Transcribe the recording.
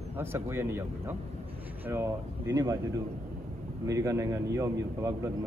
နော်19ရက်နေ့ရောက်ပြီနော်။အဲ့တော့ဒီနေ့မှာကျွန်တော်အမေရိကန်နိုင်ငံနယူးယောက်မြို့ကမ္ဘာကုလသမဂ္ဂ။